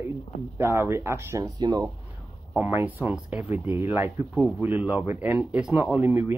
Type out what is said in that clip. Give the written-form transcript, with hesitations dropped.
reactions, you know, on my songs every day. Like, people really love it, and it's not only me. We